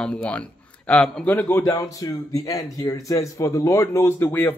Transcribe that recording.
1. I'm going to go down to the end here. It says, "For the Lord knows the way of